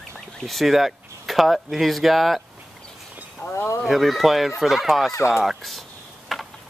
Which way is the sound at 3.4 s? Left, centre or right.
Left.